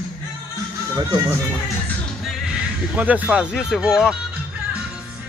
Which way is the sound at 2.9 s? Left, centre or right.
Centre.